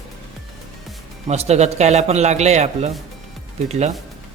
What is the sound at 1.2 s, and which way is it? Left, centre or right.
Speech, right.